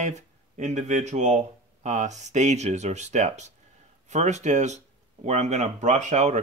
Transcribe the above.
individual stages or steps. First is where I'm going to brush out or